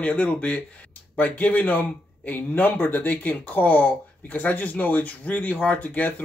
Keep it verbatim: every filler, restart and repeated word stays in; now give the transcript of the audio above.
A little bit by giving them a number that they can call, because I just know it's really hard to get through.